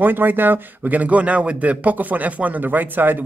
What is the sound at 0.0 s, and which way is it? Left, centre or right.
A man's voice, right.